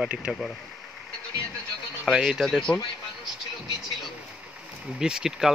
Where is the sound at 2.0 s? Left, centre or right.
Centre.